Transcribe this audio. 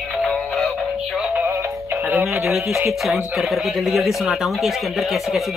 अभी मैं जो है कि इसके चेंज कर करके जल्दी जल्दी सुनाता हूँ कि इसके अंदर कैसी कैसी।